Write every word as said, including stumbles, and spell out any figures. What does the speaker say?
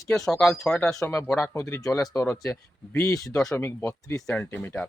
আজকে সকাল ছয়টার সময় বরাক নদীর জলের স্তর হচ্ছে বিশ দশমিক বত্রিশ সেন্টিমিটার।